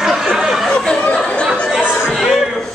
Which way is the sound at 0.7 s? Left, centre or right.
Centre.